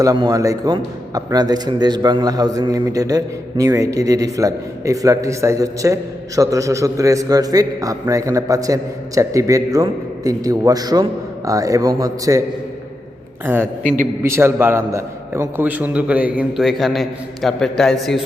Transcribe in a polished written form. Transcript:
আসসালামু আলাইকুম। আপনারা দেখছেন দেশ বাংলা হাউজিং লিমিটেডের নিউ 80 ফ্ল্যাট। এই ফ্ল্যাটটির সাইজ হচ্ছে 1770 স্কোয়ার ফিট। আপনারা এখানে পাচ্ছেন চারটি বেডরুম, তিনটি ওয়াশরুম এবং হচ্ছে তিনটি বিশাল বারান্দা এবং খুবই সুন্দর করে কিন্তু এখানে carpet tiles use.